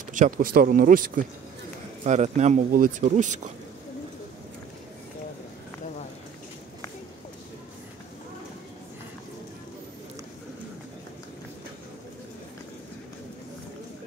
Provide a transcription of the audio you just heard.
Спочатку в сторону Руської, перетнемо вулицю Руську.